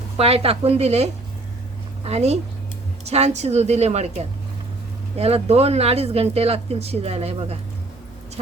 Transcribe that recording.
पाय टाकून दिले आणि छान शिजू दिले मडक्यात. याला 2-2.5 घंटे लागतील शिजायला. हे बघा.